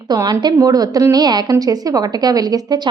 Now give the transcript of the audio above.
అంటే 3 ఒత్తుల్ని ఏకం చేసి ఒకటిగా వెలిగిస్తే.